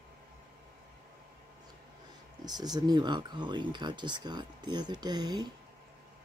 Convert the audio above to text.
This is a new alcohol ink I just got the other day.